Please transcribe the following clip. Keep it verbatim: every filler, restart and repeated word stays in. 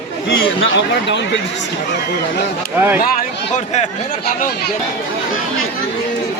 কি না ওখানে ডাউন করে দিচ্ছি না, আমি পরে।